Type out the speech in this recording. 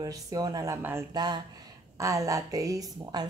Perversión, a la maldad, al ateísmo, al